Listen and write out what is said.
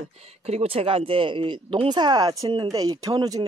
그리고 제가 이제 농사 짓는데 이 견우직녀.